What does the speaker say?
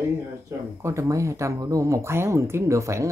Mấy 200. Có trăm mấy 200 thôi đúng không? Một tháng mình kiếm được khoảng.